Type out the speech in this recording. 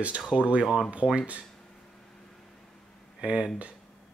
Is totally on point, and